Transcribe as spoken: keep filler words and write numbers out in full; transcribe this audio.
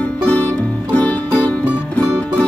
(no speech)